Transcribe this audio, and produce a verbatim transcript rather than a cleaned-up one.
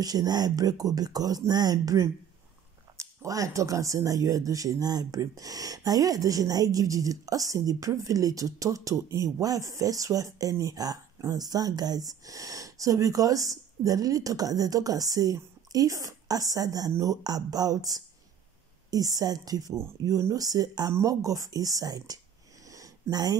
Na I break o, because na I bring. Why I talk and say na Yul Edochie na I bring? Na Yul Edochie na I give Judy Austin the privilege to talk to him wife, first wife anyhow. You understand, guys? So because they really talk, they talk and say if outsider know about inside people, you know say among of inside na.